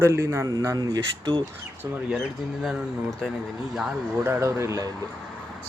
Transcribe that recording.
ಅಲ್ಲಿ ನಾನು ಎಷ್ಟು ಸುಮಾರು 2 ದಿನದಿಂದ ನಾನು ನೋಡ್ತಾನೆ ಇದ್ದೀನಿ, ಯಾರು ಓಡಾಡೋರೇ ಇಲ್ಲ ಇಲ್ಲಿ.